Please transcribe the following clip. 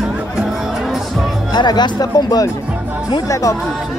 Aragarças tá bombando, gente. Muito legal aqui.